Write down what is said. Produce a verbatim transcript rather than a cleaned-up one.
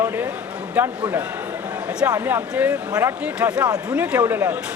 उड्डाण पूल आहे. असे आम्ही आमचे मराठी ठसा अजूनही ठेवलेला आहे.